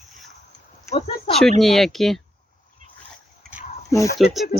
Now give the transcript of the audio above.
Оце сам. Чудні які. Ось тут.